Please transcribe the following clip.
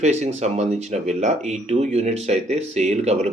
Facing సంబంధించిన villa. ఈ 2 units అయితే సేల్కి అవైలబుల్.